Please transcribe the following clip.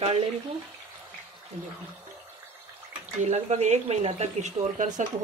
निकाल ले रही हूँ। देखो ये लगभग 1 महीना तक स्टोर कर सको।